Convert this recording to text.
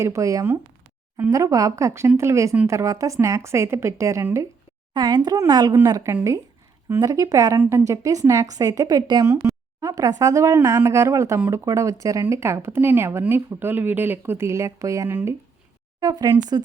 వెళ్ళిపోయాము. అందరూ బాబుకి అక్షింతలు వేసిన తర్వాత స్నాక్స్ అయితే పెట్టారండి. సాయంత్రం 4:30కండి అందరికీ పేరెంట్ అని చెప్పి స్నాక్స్ అయితే పెట్టాము. మా ప్రసాద్ వాళ్ళ నాన్నగారు వాళ్ళ తమ్ముడు కూడా వచ్చారండి. కాకపోతే నేను ఎవరిని ఫోటోలు వీడియోలు ఎక్కువ తీయలేకపోయానండి. ఫ్రెండ్స్.